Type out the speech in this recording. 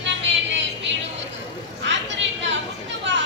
ಮೇಲೆ ಬೀಳುವುದು. ಆದ್ದರಿಂದ ಹುಟ್ಟುವ.